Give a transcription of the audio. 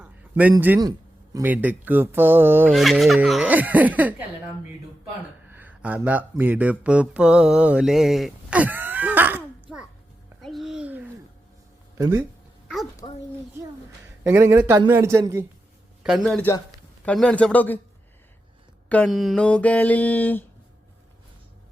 നെഞ്ചിൻ മിടുക്ക് പോലെ. മിടുക്കല്ലടാ, മിടുപ്പാണ്. അതാ മിടുപ്പ് പോലെ. എന്ത്? എങ്ങനെ എങ്ങനെ കണ്ണ് കാണിച്ചാ എനിക്ക്? കണ്ണ് കാണിച്ചാ, കണ്ണ് കാണിച്ചാ, ഇവിടെ നോക്ക്. കണ്ണുകളിൽ.